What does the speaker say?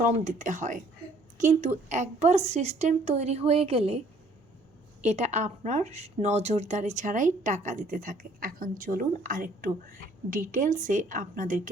শ্রম দিতে হয়, কিন্তু একবার সিস্টেম তৈরি হয়ে গেলে এটা আপনার নজরদারি ছাড়াই টাকা দিতে থাকে। এখন চলুন আরেকটু ডিটেলসে আপনাদেরকে।